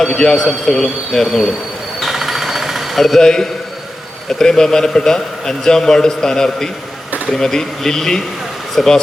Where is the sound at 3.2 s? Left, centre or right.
Centre.